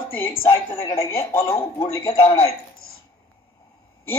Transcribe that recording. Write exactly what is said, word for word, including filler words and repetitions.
ಸಾಹಿತ್ಯದ ಕಡೆಗೆ ಒಲವು ಮೂಡಲಿಕ್ಕೆ ಕಾರಣ ಆಯಿತು. ಈ.